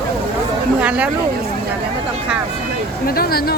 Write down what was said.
เหมือนแล้วลูกเหมือนแล้วไม่ต้องข้าม ไม่ต้องนั้น。